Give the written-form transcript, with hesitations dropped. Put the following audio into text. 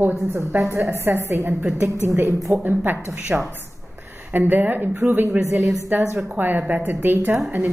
Importance of better assessing and predicting the impact of shocks. And there, improving resilience does require better data and